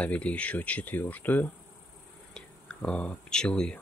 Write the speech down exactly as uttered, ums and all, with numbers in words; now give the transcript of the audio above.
Ставили еще четвертую. Пчелы.